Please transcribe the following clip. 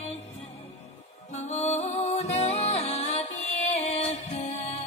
哦，那边河。